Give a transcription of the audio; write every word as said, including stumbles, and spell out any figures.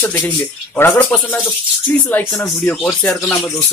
देखेंगे। और अगर पसंद आए तो प्लीज लाइक करना वीडियो को और शेयर करना अपने दोस्तों।